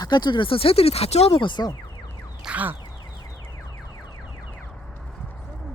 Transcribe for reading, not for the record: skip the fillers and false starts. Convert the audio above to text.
바깥쪽이라서 새들이 다 쪼아 먹었어. 다.